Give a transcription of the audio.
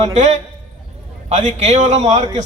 అంటే అది కేవలం ఆర్.